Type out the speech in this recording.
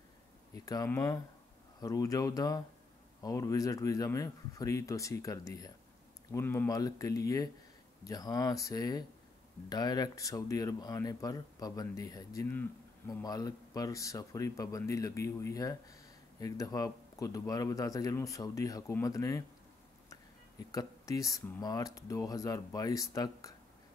इकामा, ख़रूज औदा और visit visa में free तौसी कर दी है उन ममालिक के लिए जहाँ से डायरेक्ट सऊदी अरब आने पर पाबंदी है। जिन ममालिक पर सफरी पाबंदी लगी हुई है, एक दफ़ा आपको दोबारा बताता चलूँ, सऊदी हुकूमत ने 31 मार्च 2022 तक।